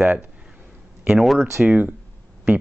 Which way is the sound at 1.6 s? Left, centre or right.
Right.